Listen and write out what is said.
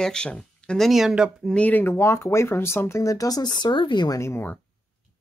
And then you end up needing to walk away from something that doesn't serve you anymore.